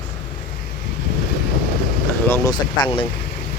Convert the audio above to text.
ลองดูสักตั้งหนึ่ง